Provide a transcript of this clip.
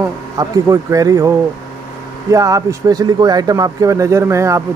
आपकी कोई क्वेरी हो या आप स्पेशली कोई आइटम आपके नज़र में है, आप।